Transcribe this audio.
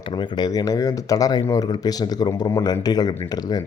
மாற்றமே கிடையாது. எனவே வந்து தடா ரஹீம் அவர்கள் பேசினதுக்கு ரொம்ப ரொம்ப நன்றிகள் அப்படின்றது.